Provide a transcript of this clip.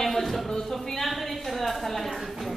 En vuestro producto final tenéis que redactar las instrucciones.